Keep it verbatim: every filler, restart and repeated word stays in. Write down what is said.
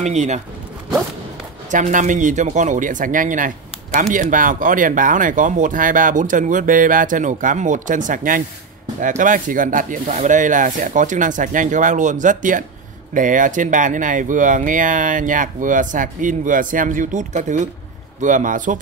Mươi nghìn à, một trăm năm mươi nghìn cho một con ổ điện sạc nhanh như này. Cắm điện vào có đèn báo này, có một hai ba bốn chân u ét bê, ba chân ổ cắm, một chân sạc nhanh. Đấy, các bác chỉ cần đặt điện thoại vào đây là sẽ có chức năng sạc nhanh cho các bác luôn, rất tiện. Để trên bàn như này vừa nghe nhạc vừa sạc pin vừa xem YouTube các thứ, vừa mở shop.